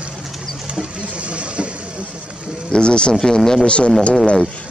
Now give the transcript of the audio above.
This is something I never saw in my whole life.